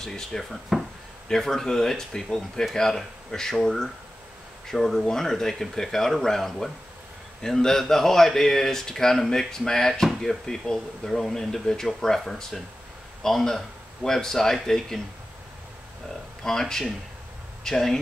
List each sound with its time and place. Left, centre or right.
0.0 s speech: centre
16.4 s speech: centre